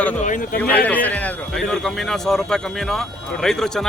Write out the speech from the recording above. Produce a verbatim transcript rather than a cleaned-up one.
ಐನೂರು ಕಮ್ಮಿನೋ ಸಾವಿರ ರೂಪಾಯಿ ಕಮ್ಮಿನೋ ರೈತರು ಚೆನ್ನಾಗಿ.